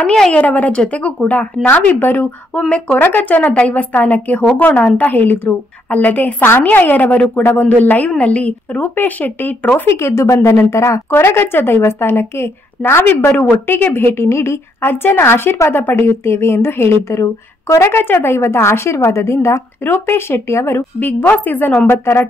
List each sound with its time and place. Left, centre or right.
0.0 s speech: centre
0.3 s a woman's voice: left
9.8 s speech: left
10.5 s a woman's voice: left
17.9 s speech: left
19.8 s speech: left
21.0 s a woman's voice: left